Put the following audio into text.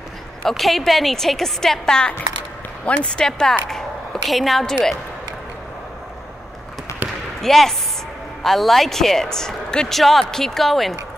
Okay, Benny, take a step back. One step back. Okay, now do it. Yes, I like it. Good job. Keep going.